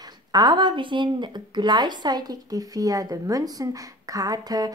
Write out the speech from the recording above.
Aber wir sehen gleichzeitig die 4 der Münzenkarte.